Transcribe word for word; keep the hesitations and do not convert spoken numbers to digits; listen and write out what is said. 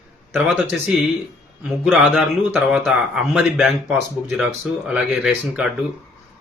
తర్వాత వచ్చేసి ముగ్గురు ఆధార్లు, తర్వాత అమ్మది bank passbook xerox, అలాగే రేషన్ కార్డు.